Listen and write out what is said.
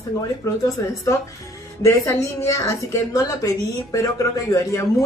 Tengo varios productos en stock de esa línea, así que no la pedí, pero creo que ayudaría mucho.